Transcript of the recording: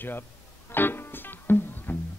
Up.